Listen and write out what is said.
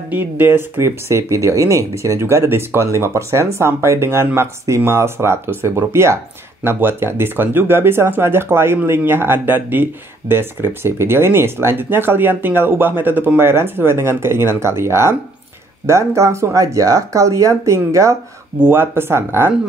di deskripsi video ini. Di sini juga ada diskon 5% sampai dengan maksimal Rp100.000. Nah, buat yang diskon juga bisa langsung aja klaim, linknya ada di deskripsi video ini. Selanjutnya kalian tinggal ubah metode pembayaran sesuai dengan keinginan kalian. Dan langsung aja kalian tinggal buat pesanan.